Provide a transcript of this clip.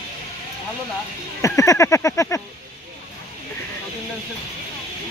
ভালো না।